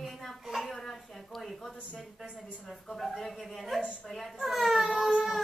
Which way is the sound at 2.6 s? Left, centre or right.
Centre.